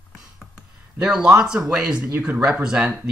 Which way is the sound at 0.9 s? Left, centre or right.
Centre.